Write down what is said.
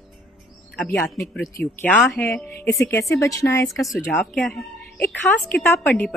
अब ये आत्मिक मृत्यु क्या है, इसे कैसे बचना है, इसका सुझाव क्या है? एक खास किताब पढ़नी।